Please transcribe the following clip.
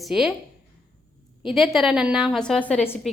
ಇದೇ ಥರ ನನ್ನ ಹೊಸ ಹೊಸ ರೆಸಿಪಿ.